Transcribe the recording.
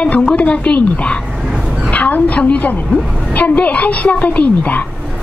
동고등학교입니다. 다음 정류장은 현대 한신아파트입니다.